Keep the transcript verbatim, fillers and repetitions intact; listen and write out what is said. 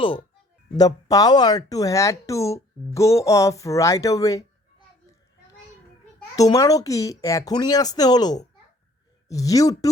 The power too had to go off right away? তোমারও কি এখনই আসতে হলো? You too.